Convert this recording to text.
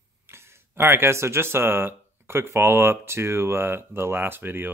All right, guys, so just a quick follow-up to the last video.